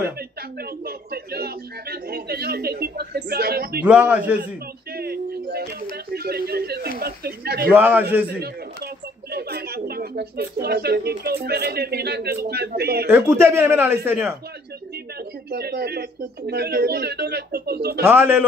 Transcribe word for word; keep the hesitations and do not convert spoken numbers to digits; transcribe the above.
Gloire à Jésus. Gloire à Jésus. Écoutez bien aimé dans le Seigneur. Alléluia.